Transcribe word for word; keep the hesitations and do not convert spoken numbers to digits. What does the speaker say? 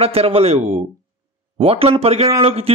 తెరవలేవు. ఓట్లను పరిగణనలోకి.